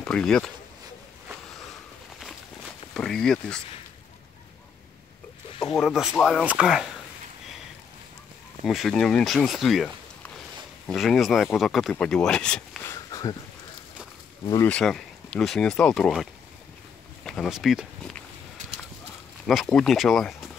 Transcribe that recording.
Привет. Привет из города Славянска. Мы сегодня в меньшинстве. Даже не знаю, куда коты подевались. Но Люся не стал трогать. Она спит. Нашкодничала.